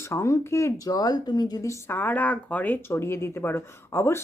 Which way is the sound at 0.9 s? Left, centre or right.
Left.